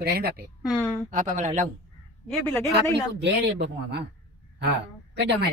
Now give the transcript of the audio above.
रहेगा पे। आप वाला लाऊं। ये भी लगेगा नहीं ना। देर है बहुआ। हाँ, कदा मैं।